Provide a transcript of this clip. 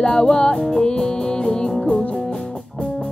道我一定哭泣。